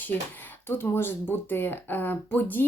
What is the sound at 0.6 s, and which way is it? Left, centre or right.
Speech, left.